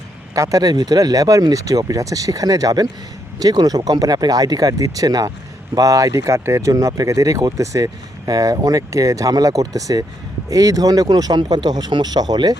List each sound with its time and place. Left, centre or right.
0.3 s speech: right